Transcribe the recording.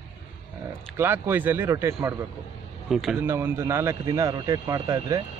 Clock ವೈಸಲ್ಲಿ rotate ಮಾಡಬೇಕು. ಅದನ್ನು ಒಂದು 4 ದಿನ ರೊಟೇಟ್ ಮಾಡ್ತಾ ಇದ್ರೆ.